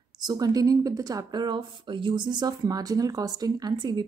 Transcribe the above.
So continuing with the chapter of uses of marginal costing and CVP.